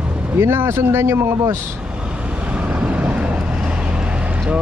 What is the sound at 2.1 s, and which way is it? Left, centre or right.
Vehicle, right.